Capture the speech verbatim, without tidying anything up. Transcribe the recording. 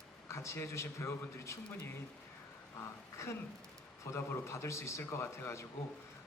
같이 해주신 배우분들이 충분히 아, 큰 보답으로 받을 수 있을 것 같아가지고.